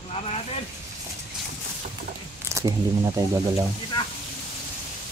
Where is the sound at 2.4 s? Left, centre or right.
Centre.